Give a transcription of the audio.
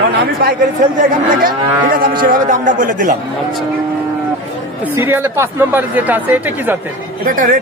কারণ আমি পাইকারি সেল দিই এখান থেকে, ঠিক আছে, আমি সেভাবে দামটা বলে দিলাম। আচ্ছা, তো সিরিয়ালে 5 নম্বরে যেটা আছে এটা কি জাতের? এটা একটা রেড।